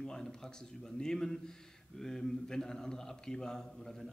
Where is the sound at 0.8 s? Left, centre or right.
Centre.